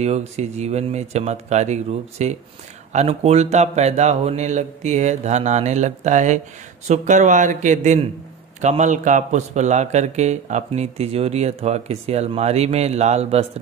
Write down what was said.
योग से जीवन में चमत्कारिक रूप से अनुकूलता पैदा होने लगती है, धन आने लगता है। शुक्रवार के दिन कमल का पुष्प ला करके अपनी तिजोरी अथवा किसी अलमारी में लाल वस्त्र।